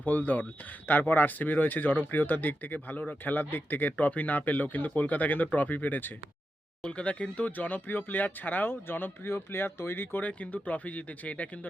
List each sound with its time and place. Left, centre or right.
0.0 s speech: left
6.8 s speech: left
10.2 s speech: left